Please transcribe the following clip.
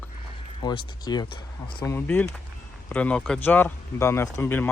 Ось такий от автомобіль Renault Kadjar. Даний автомобіль.